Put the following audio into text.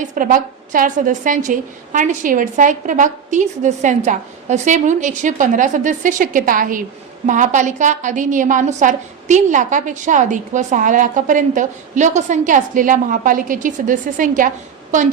प्रभाग 4 सदस्यांचे आणि शेवटचा एक प्रभाग 3 सदस्यांचा असे मिळून 115 सदस्य शक्यता आहे. महापालिका अधिनियमानुसार 3 लाखापेक्षा अधिक व 6 लाखापर्यंत लोकसंख्या असलेल्या महापालिकेची सदस्य संख्या.